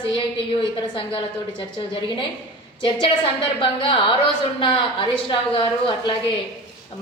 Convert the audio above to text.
CITU ఇతర సంఘాలతోటి చర్చలు జరిగినాయి. చర్చల సందర్భంగా ఆ రోజున్న హరీష్ రావు గారు అట్లాగే